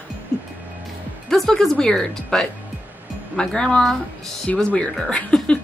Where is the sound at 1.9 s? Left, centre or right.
Centre; by 5.3 s left.